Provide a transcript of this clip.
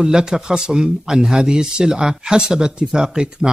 لك خصم عن هذه السلعة حسب اتفاقك مع.